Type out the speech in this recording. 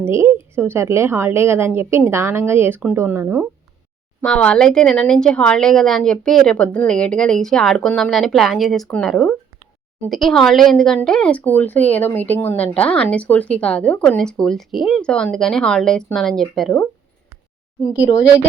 So సర్లే holiday కదా అని చెప్పి నిదానంగా చేసుకుంటూ ఉన్నాను. మా వాళ్ళైతే నిన్న నుంచి హాలిడే కదా అని చెప్పి రేపు పొద్దున్న లేట్గా లేచి ఆడుకుందాంలే అని ప్లాన్ చేసేసుకున్నారు. ఇంతకీ హాలిడే ఎందుకంటే స్కూల్స్ ఏదో మీటింగ్ ఉందంట, అన్ని స్కూల్స్కి కాదు కొన్ని స్కూల్స్కి. సో అందుకని హాలిడే ఇస్తున్నానని చెప్పారు. ఇంక ఈ రోజు అయితే.